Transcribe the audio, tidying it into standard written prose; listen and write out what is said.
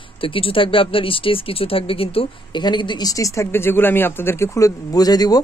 তো কিছু থাকবে আপনার স্টিচ, কিছু থাকবে কিন্তু এখানে কিন্তু স্টিচ থাকবে, যেগুলো আমি আপনাদেরকে খুলে বোঝাই দিব।